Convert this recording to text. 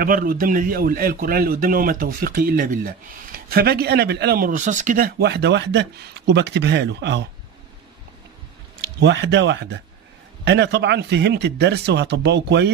العبارة اللي قدامنا دي أو الايه القرآنية اللي قدامنا، وما توفيقي الا بالله. فباجي أنا بالقلم الرصاص كده واحدة واحدة وبكتبها له اهو، واحدة واحدة. أنا طبعا فهمت الدرس وهطبقه كويس.